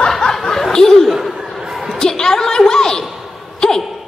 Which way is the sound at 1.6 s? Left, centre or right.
Centre.